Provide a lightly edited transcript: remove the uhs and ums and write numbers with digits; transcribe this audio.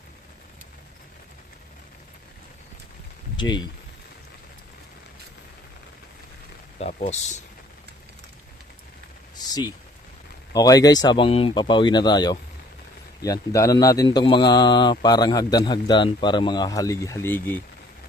J. Tapos C. Okay guys, habang papauwi na tayo. Yan, daanan natin tong mga parang hagdan-hagdan, parang mga haligi-haligi.